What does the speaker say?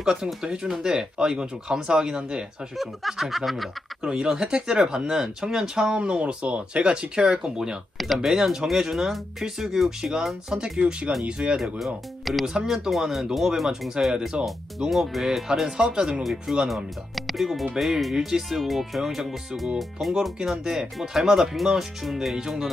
같은 것도 해주는데 이건 좀 감사하긴 한데 사실 좀 귀찮긴 합니다. 그럼 이런 혜택들을 받는 청년 창업농으로서 제가 지켜야 할 건 뭐냐? 일단 매년 정해주는 필수교육 시간, 선택교육 시간 이수해야 되고요. 그리고 3년 동안은 농업에만 종사해야 돼서 농업 외에 다른 사업자 등록이 불가능합니다. 그리고 뭐 매일 일지 쓰고 경영장부 쓰고 번거롭긴 한데 뭐 달마다 100만원씩 주는데 이 정도는